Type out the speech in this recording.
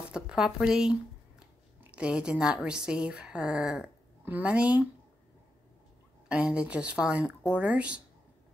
The property. They did not receive her money, and they're just following orders.